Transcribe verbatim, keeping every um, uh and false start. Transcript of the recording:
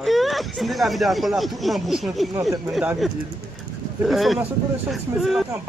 Si m te ka vide alkòl la tout nan bouch mwen, tout nan tèt mwen, m ta vide li. Epi fanm nan sot kote soti, mesye, l antre anba.